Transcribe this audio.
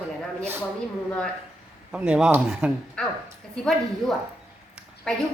แหละเนาะมันเนี่ยบ่มีหมู่เนาะ คำได้เว้านั่น เอ้าก็สิบ่ดีอยู่อ่ะ ไปอยู่